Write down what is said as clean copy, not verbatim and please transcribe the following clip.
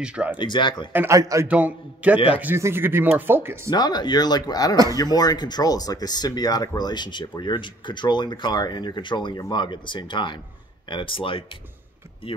driving. Exactly. And I don't get that, because you think you could be more focused. No, you're like, I don't know, you're more in control. It's like this symbiotic relationship where you're controlling the car and you're controlling your mug at the same time. And it's like, you